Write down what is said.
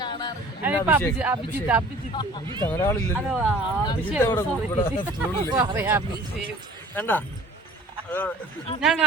പിന്നെ അഭിഷേക്. അഭിജിത്ത്, അഭിജിത്ത്. അഭിജിത്ത് അങ്ങനെ ആളില്ലല്ലോ. അഭിജിത്ത് അവിടെ ഇവിടെ സ്കൂളിൽ. സോറി, അഭിഷേക്. കണ്ടാ? ഞാൻ.